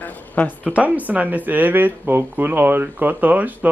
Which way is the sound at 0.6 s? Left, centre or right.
Centre.